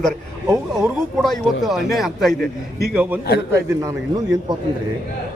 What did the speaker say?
ಅವ್ರಿಗೂ ಕೂಡ ಇವತ್ತು ಅನ್ಯಾಯ ಆಗ್ತಾ ಇದೆ. ಈಗ ಒಂದು ಹೇಳ್ತಾ ಇದ್ದೀನಿ ನಾನು, ಇನ್ನೊಂದು ಏನಪ್ಪ ಅಂತಂದರೆ.